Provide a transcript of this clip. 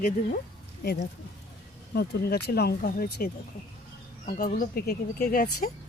দেবো। এ দেখো নতুন গাছে লঙ্কা হয়েছে, এই দেখো লঙ্কাগুলো পেকে পেকে গেছে।